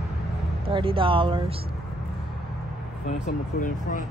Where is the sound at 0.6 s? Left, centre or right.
Centre.